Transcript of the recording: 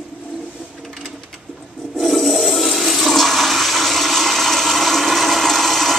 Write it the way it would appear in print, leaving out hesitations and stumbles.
(no speech)